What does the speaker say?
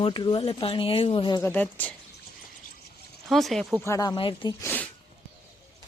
મોટરું હાલે, પાણી આવ્યું હે કદાચ. શું છે ફૂફાડા મારતી?